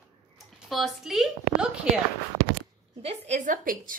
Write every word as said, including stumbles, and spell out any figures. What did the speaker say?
Firstly, look here. This is a picture.